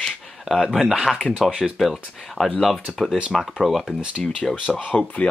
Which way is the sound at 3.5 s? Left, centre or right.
Centre.